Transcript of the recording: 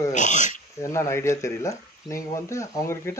என்னென்ன ஐடியா தெரியல. நீங்கள் வந்து அவங்கக்கிட்ட.